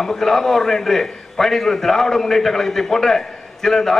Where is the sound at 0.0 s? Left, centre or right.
Centre.